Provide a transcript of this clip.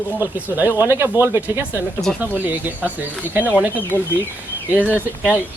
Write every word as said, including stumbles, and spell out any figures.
কম্বল কিছু নাই। অনেকে বলবে, ঠিক আছে, আমি একটা কথা বলি, এ- আছে এখানে অনেকে বলবি। এই যে- এই-